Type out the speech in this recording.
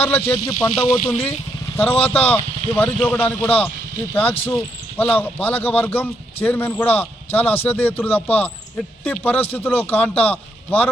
చేతికి పంట పోతుంది. తర్వాత ఈ వరి జోగడానికి కూడా ఈ ప్యాక్స్ వాళ్ళ పాలక వర్గం చైర్మన్ కూడా చాలా అశ్రద్ధ ఎత్తురు తప్ప ఎట్టి పరిస్థితుల్లో కాంట వారం.